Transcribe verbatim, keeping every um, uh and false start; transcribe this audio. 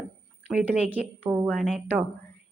വീട്ടിലേക്ക് പോവുകയാണ് കേട്ടോ.